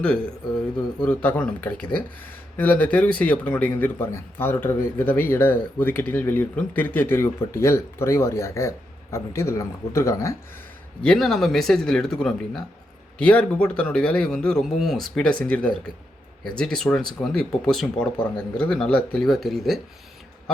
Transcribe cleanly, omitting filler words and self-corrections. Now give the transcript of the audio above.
இது ஒரு தகவல் நமக்கு கிடைக்கிது. இதில் இந்த தேர்வு செய்யப்பட்டவங்களுடைய வந்து பாருங்கள், ஆதரவற்ற விதவை இட ஒதுக்கீட்டில் வெளியிடப்படும் திருத்திய தெரிவு பட்டியல் துறை வாரியாக அப்படின்ட்டு இதில் நமக்கு கொடுத்துருக்காங்க. என்ன நம்ம மெசேஜ் இதில் எடுத்துக்கிறோம் அப்படின்னா, டிஆர்பி போர்டு தன்னுடைய வேலையை வந்து ரொம்பவும் ஸ்பீடாக செஞ்சுட்டு தான் இருக்குது. எஸ்ஜிடி ஸ்டூடெண்ட்ஸுக்கு வந்து இப்போ போஸ்டிங் போட போகிறாங்கங்கிறது நல்லா தெளிவாக தெரியுது.